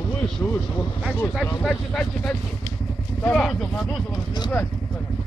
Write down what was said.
Выше, выше, вон. Тащи, тащи, тащи, тащи, тащи. Там узел, надо узел развязать.